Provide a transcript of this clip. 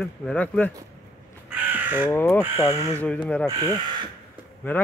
Meraklı. Oh, karnımız doydu meraklı.